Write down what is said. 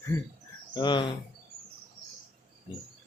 เออ นี่